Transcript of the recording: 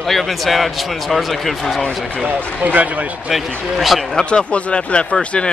Like I've been saying, I just went as hard as I could for as long as I could. Congratulations. Thank you. Appreciate it. How tough was it after that first inning?